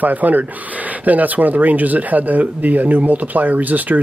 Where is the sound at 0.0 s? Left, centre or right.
Right.